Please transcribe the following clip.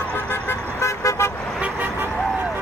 (no speech)